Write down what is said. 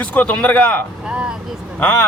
తీసుకో తొందరగా.